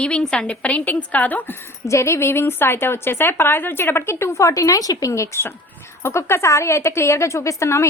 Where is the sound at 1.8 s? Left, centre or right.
Left.